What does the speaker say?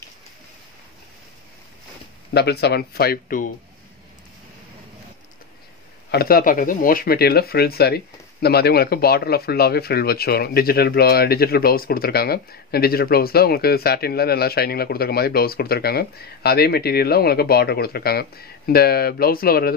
7752. அடுத்ததாக பார்க்குறது மோஸ்ட் மெட்டீரியலில் ஃப்ரில் சாரி. இந்த மாதிரி உங்களுக்கு பார்டரில் ஃபுல்லாகவே ஃப்ரில் வச்சு வரும். டிஜிட்டல் ப்ளவுஸ் கொடுத்துருக்காங்க. டிஜிட்டல் ப்ளவுஸில் உங்களுக்கு சாட்டினில் நல்லா ஷைனிங்கில் கொடுத்துருக்க மாதிரி ப்ளவுஸ் கொடுத்துருக்காங்க. அதே மெட்டீரியலில் உங்களுக்கு பார்டர் கொடுத்துருக்காங்க. இந்த ப்ளவுஸில் வர்றது.